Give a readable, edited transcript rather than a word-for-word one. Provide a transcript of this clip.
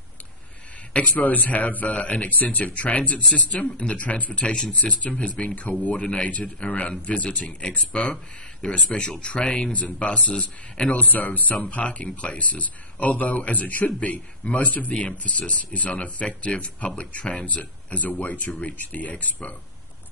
Expos have an extensive transit system, and the transportation system has been coordinated around visiting Expo. There are special trains and buses, and also some parking places, although, as it should be, most of the emphasis is on effective public transit as a way to reach the Expo.